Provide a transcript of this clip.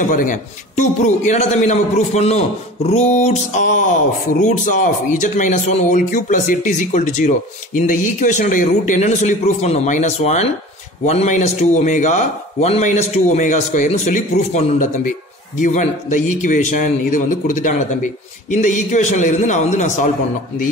பாருங்க. To prove என்னடா தம்பி நம்ம ப்ரூஃப் பண்ணும்? Roots of z minus 1 whole cube plus 8 is equal to 0. இந்த ஈக்குவேஷனுடைய ரூட் என்னன்னு சொல்லி ப்ரூஃப் பண்ணும். Minus 1, 1 minus 2 omega, 1 minus 2 omega ஸ்கொயர்னு சொல்லி ப்ரூஃப் பண்ணுண்டா தம்பி. Given the equation இது வந்து கொடுத்துட்டாங்களா தம்பி. இந்த ஈக்குவேஷன்ல இருந்து நான் சால்வ் பண்ணணும். இந்த.